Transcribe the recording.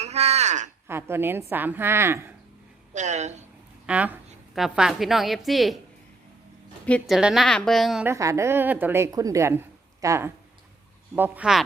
35 ค่ะ ตัวเน้น35 เออ เอาก็ฝากพี่น้อง FC พิจารณาเบิงเด้อค่ะเด้อตัวเลขคุณเดือนก็ บ่พลาด